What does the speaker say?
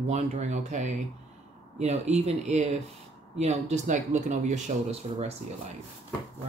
Wondering, okay, you know, even if, you know, just like looking over your shoulders for the rest of your life, right?